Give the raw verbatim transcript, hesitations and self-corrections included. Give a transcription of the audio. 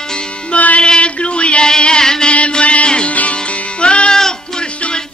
More gruja jeme, more. O, kur su.